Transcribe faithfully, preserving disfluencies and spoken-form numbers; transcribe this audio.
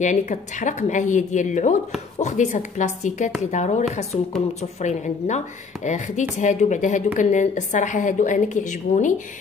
يعني كتحرق مع هي ديال العود. وخديت هاد البلاستيكات اللي ضروري خاصهم يكونوا متوفرين عندنا. آه، خديت هادو بعدا، هادو كان الصراحة هادو أنا كيعجبوني.